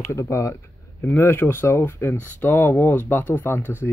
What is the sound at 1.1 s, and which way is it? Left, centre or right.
Speech, left.